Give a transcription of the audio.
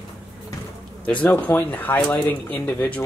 There's no point in highlighting individual